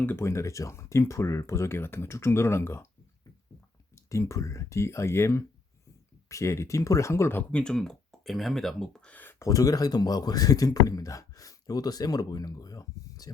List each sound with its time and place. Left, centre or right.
0.0 s speech: left
0.3 s speech: left
3.9 s speech: left
7.5 s speech: centre
9.4 s speech: left